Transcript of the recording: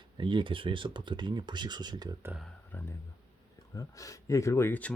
이의 개수의 support ring이 부식 소실되었다라는 내용이고요. 이의 결과.